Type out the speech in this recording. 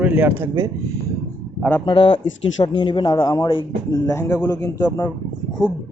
Layer থাকবে। আর আপনারা screenshot নিয়ে নেবেন। আর আমার এই লেহেঙ্গাগুলো কিন্তু আপনার খুব।